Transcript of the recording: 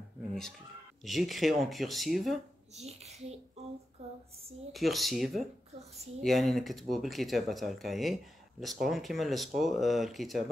Minuscule. J'écris en cursive. J'écris en cursive. Cursive. Cursive. يعني نكتبوه بالكتابة تاع ال cahier، لصقوهم كيما نلصقوا الكتابة.